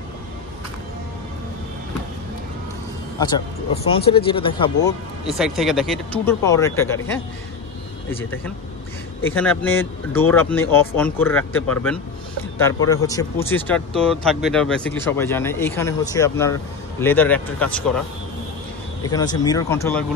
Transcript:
আচ্ছা, ফ্রন্ট সাইডে যেটা দেখাবো এই সাইড থেকে দেখে, এটা টু ডোর পাওয়ারের একটা গাড়ি। হ্যাঁ, এই যে দেখেন, এখানে আপনি ডোর আপনি অফ অন করে রাখতে পারবেন। তারপরে হচ্ছে পুশ স্টার্ট তো থাকবে, এটা বেসিক্যালি সবাই জানে। এইখানে হচ্ছে আপনার লেদার র্যাপটের কাজ করা, এখানে হচ্ছে মিরর কন্ট্রোলারগুলো।